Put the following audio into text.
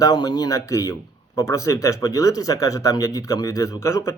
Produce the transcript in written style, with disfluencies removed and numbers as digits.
Дав мені на Київ. Попросив теж поділитися, каже, там я діткам відвезу. Кажу,